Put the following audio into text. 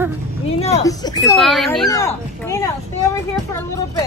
Nino. She's following Nino. Nino, stay over here for a little bit.